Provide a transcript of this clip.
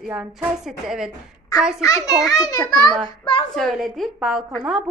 Yani çay seti, evet. Çay seti koltuk takımı söyledik balkona.